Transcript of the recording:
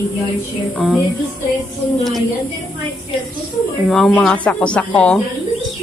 Medyo stressful nga yan, pero kahit stressful sa work, Yung mga sako-sako. lalo na sa